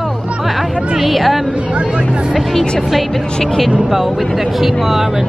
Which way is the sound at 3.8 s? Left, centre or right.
Centre.